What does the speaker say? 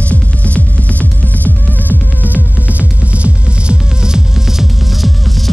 (no speech)